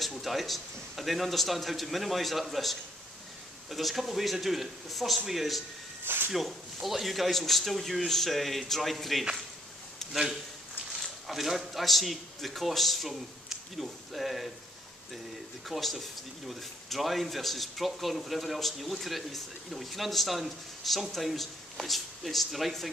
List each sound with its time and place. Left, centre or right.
0.0 s speech: centre
6.0 s a sound: right
6.3 s speech: centre
10.9 s a man's voice: centre
15.7 s speech: centre